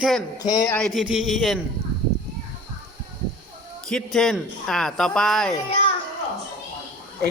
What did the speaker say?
Kitten kitten kitten ต่อไป